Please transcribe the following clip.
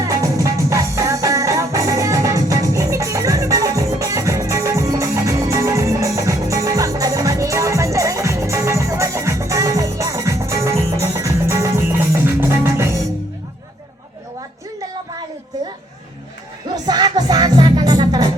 ಬರ್ತಾ ಬಾರ ಬಂದ್ಯಾಗ, ಇನ್ನು ಕೇಳೋನು ಬೆಳಕಿನ್ಯಾಗ. ಪಕ್ಕದ ಮನೆಯ ಪಂಚರಂಗಿ ಸಿಗುವಲ್ಲಿ ನನ್ನ ಕೈಯಾಗ. ಯವ್ವ, ತಿಂಡೆಲ್ಲ ಭಾಳ ಇತ್ತು. ಇವ್ರು ಸಾಕು ಸಾಕು ಸಾಕು ಅನ್ನಕತ್ತಾರ.